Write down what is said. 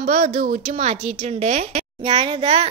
ഇത് ഊറ്റി മാറ്റിയിട്ടുണ്ട്. ഞാനിതാ.